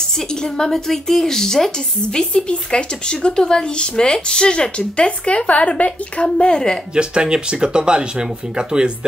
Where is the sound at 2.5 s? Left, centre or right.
Left.